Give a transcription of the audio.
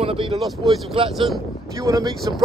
Want to be the Lost Boys of Clacton? If you want to meet some